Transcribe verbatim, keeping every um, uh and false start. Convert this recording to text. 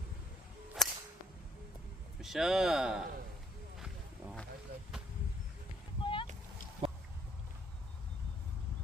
Good shot. 어.